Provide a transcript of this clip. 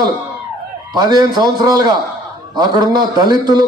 15 సంవత్సరాలుగా అక్కడున్న దళితులు.